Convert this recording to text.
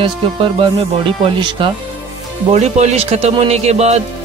इसके ऊपर बाद में बॉडी पॉलिश का। बॉडी पॉलिश ख़त्म होने के बाद।